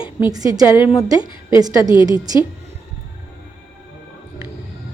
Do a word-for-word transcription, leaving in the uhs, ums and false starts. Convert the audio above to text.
মিক্সির জারের মধ্যে পেস্টটা দিয়ে দিচ্ছি।